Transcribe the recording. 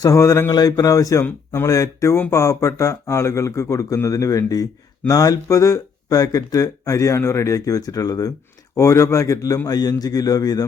സഹോദരങ്ങളെ, ഇപ്രാവശ്യം നമ്മൾ ഏറ്റവും പാവപ്പെട്ട ആളുകൾക്ക് കൊടുക്കുന്നതിന് വേണ്ടി 40 പാക്കറ്റ് അരിയാണ് റെഡിയാക്കി വെച്ചിട്ടുള്ളത്. ഓരോ പാക്കറ്റിലും 5 കിലോ വീതം.